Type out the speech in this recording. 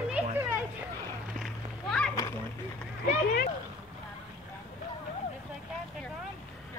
Just like that, they're gone.